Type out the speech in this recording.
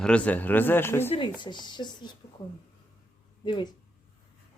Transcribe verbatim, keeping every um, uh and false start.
Гризе, гризе Не щось. Дерися, щас розпакуємо. Дивись.